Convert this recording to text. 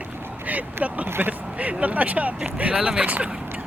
Naka-vest. Naka-jacket. Nilalamig.